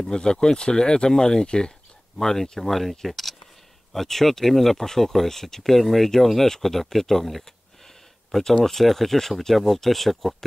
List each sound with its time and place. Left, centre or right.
0.0 s speech: centre
2.6 s speech: centre